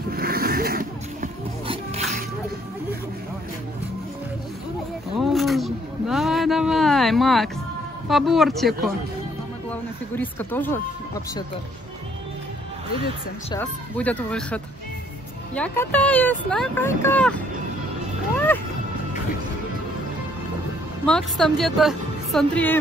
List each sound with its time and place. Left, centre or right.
0.1 s music: right
5.2 s a sound: centre
8.1 s speech: centre
9.7 s a sound: centre
13.6 s speech: centre
21.0 s a woman's voice: centre